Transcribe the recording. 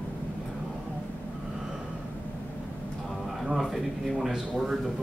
Now. I don't know if anyone has ordered the book.